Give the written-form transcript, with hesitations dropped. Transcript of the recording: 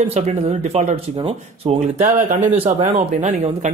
Times அப்படின்றது வந்து டிஃபால்ட்டாக வச்சுக்கணும். ஸோ உங்களுக்கு தேவை கண்டினியூஸாக வேணும் அப்படின்னா நீங்கள் வந்து